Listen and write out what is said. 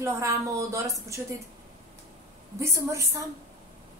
Kilogramov, dobro se počutiti. V bistvu moraš sam.